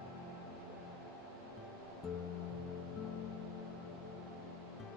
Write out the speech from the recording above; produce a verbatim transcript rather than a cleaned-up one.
(no speech)